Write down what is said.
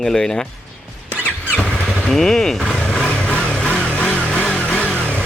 กันเลยนะ